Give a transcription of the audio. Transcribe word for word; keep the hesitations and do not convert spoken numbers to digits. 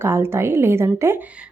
కాలుతాయి, లేదంటే.